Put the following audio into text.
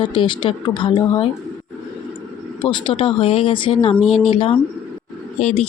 টেস্টটা একটু ভালো হয়। পোস্তটা হয়ে গেছে, নামিয়ে নিলাম। এদিকে।